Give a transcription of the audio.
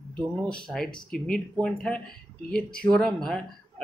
दोनों साइड्स की mid point है। तो ये थ्योरम है।